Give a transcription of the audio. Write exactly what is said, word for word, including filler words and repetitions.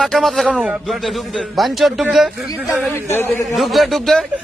টাকা মাথা কেন? ডুব দে, ডুব দে। বাঞ্চর ডুব দে, ডুব দে, ডুব দে।